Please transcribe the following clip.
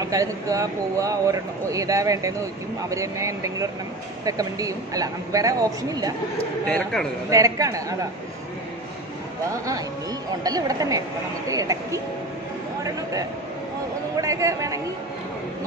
ആൾക്കാർ നിൽക്കുക, പോവുക, ഒരെണ്ണം ഏതാ വേണ്ടതെന്ന് ചോദിക്കും. അവർ തന്നെ എന്തെങ്കിലും ഒരെണ്ണം റെക്കമെൻഡ് ചെയ്യും. അല്ല, നമുക്ക് വേറെ ഓപ്ഷൻ ഇല്ല. തിരക്കാണ്. തിരക്കാണ്, അതാ. അപ്പോൾ ഇനി ഉണ്ടല്ലോ ഇവിടെ തന്നെ. അപ്പം നമുക്ക് ഇടയ്ക്ക് ഒരെണ്ണമൊക്കെ ഒന്നും കൂടെയൊക്കെ വേണമെങ്കിൽ.